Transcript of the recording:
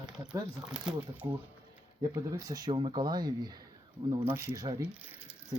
А тепер захотів отаку. Я подивився, що в Миколаєві, ну, в нашій жарі, цей